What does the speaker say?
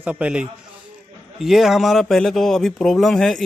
था पहले ही। ये हमारा पहले तो अभी प्रॉब्लम है।